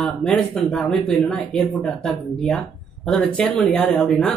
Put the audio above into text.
Manage பண்ற அமைப்பு என்னன்னா ஏர்போர்ட் அத்தாரிட்டி இந்தியா. அதோட சேர்மன் யாரு அப்படின்னா